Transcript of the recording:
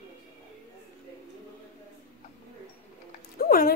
Ooh, another.